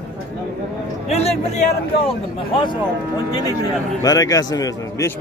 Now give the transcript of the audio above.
51,5ga oldim. Hozir oldim. 51,5. Barakasini bersin. 5.